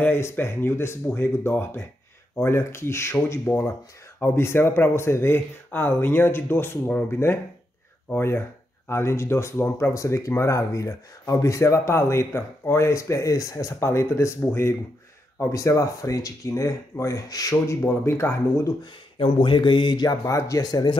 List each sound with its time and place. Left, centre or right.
0.0 s speech: left
15.5 s speech: left
17.8 s speech: left
19.6 s a sound: left
20.2 s speech: left
20.6 s speech: left